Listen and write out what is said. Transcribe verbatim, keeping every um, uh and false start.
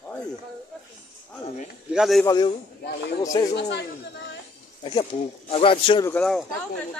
Aí. Aí. Obrigado aí, valeu. Valeu. Pra vocês um... Daqui a pouco. Agora adiciona meu canal. Tá.